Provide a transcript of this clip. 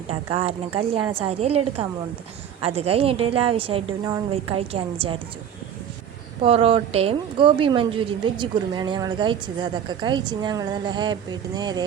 കാരണം കല്യാണ സാരിയല്ലേ എടുക്കാൻ പോകുന്നത്. അത് കഴിഞ്ഞിട്ട് ലാവിഷായിട്ട് നോൺ വെജ് കഴിക്കാമെന്ന് വിചാരിച്ചു. പൊറോട്ടയും ഗോബി മഞ്ചൂരിയും വെജ് കുറുമയാണ് ഞങ്ങൾ കഴിച്ചത്. അതൊക്കെ കഴിച്ച് ഞങ്ങൾ നല്ല ഹാപ്പിയായിട്ട് നേരെ.